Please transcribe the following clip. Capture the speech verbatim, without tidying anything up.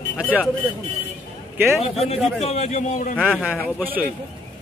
আচ্ছা, কে? হ্যাঁ হ্যাঁ হ্যাঁ অবশ্যই।